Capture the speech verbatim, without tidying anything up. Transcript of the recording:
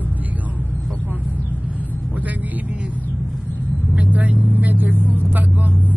Digo, papá, όταν γίνει μετά με το tacón.